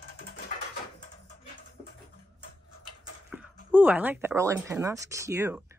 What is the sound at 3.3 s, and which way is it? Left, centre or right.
Speech, centre.